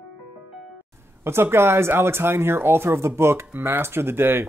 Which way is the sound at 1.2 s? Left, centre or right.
Right.